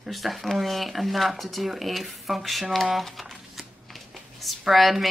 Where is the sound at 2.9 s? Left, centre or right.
Centre.